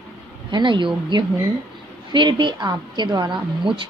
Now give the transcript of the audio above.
है ना, योग्य हूँ, फिर भी आपके द्वारा मुझ।